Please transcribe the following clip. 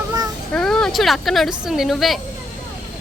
చూడు అక్క నడుస్తుంది, నువ్వే.